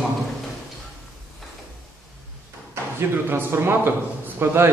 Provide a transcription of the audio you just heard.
Гідротрансформатор складається.